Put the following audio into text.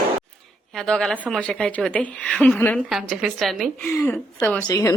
ह्या दोघाला समोसे खायचे होते म्हणून आमच्या मिस्टरांनी समोसे घेऊन.